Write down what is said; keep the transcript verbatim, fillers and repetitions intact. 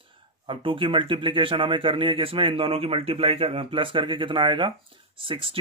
अब टू की मल्टीप्लीकेशन हमें करनी है किसमें, इन दोनों की मल्टीप्लाई कर, प्लस करके कितना आएगा, सिक्सटी।